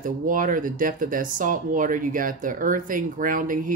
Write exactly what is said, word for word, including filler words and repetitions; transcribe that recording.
The water, the depth of that salt water. You got the earthing, grounding here.